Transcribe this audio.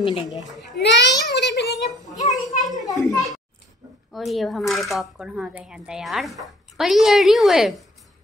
मिलेंगे। नहीं मुझे मिलेंगे। और ये हमारे पॉपकॉर्न हो गए हैं तैयार, पर ये नहीं हुए।